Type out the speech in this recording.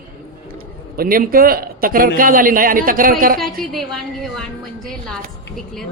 पण नेमकं तक्रार का झाली नाही आणि तक्रार करा पैशाची देवाणघेवाण म्हणजे लाच डिक्लेअर.